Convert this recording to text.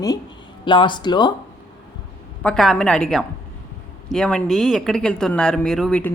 లాస్ట్లో ఒక ఆమెను అడిగాం, ఏమండి ఎక్కడికి వెళ్తున్నారు మీరు, వీటిని?